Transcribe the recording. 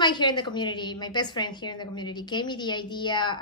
Here in the community, my best friend here in the community, gave me the idea.